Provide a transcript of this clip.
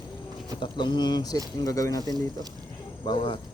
Tatlong set yung gagawin natin dito. Bawat.